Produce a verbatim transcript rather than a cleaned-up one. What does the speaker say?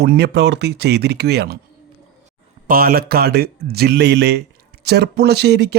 പുണ്യപ്രവൃത്തി ചെയ്തിരിക്കുകയാണ്. പാലക്കാട് ജില്ലയിലെ ചെർപ്പുളശ്ശേരിക്ക്.